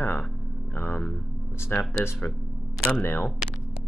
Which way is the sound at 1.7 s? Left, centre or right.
Left.